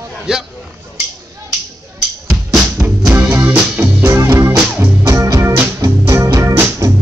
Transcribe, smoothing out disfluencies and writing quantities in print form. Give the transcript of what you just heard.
Yep.